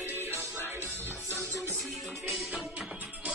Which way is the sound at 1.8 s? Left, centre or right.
Centre.